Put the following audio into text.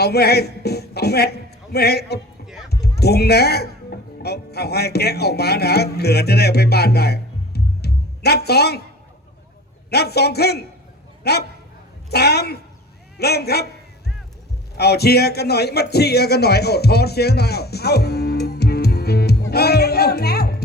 เขาไม่ให้เอาถุงนะ เอาให้แกะออกมานะเหลือจะได้เอาไปบ้านได้ นับสอง นับสองครึ่ง นับสาม เริ่มครับ เอาเชียร์กันหน่อยมาเชียร์กันหน่อยเอาทอนเชียร์หน่อยเอา เริ่มแล้ว